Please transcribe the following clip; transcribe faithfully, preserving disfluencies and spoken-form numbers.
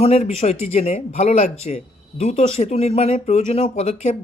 গ্রহণের বিষয়টি জেনে ভালো লাগছে। দ্রুত সেতু নির্মাণে প্রয়োজনীয় পদক্ষেপ।